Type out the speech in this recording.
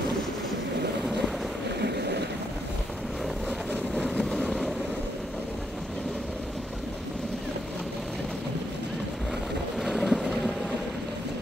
(no speech)